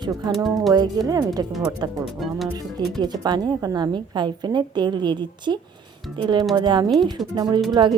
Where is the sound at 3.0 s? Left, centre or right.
Centre.